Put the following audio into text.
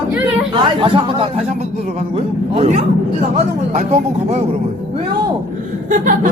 다시 한 번 더 들어가는 거예요? 아니요? 이제 나가는 거잖아요. 아니, 또 한 번 가봐요, 그러면. 왜요?